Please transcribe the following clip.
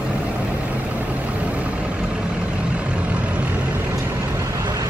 (no speech)